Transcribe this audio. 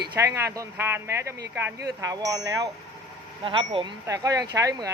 ใช้งานทนทานแม้จะมีการยืดถาวรแล้ว นะครับผมแต่ก็ยังใช้เหมือน